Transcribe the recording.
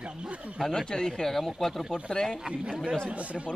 Anoche dije hagamos 4x3 y terminó siendo 3x1.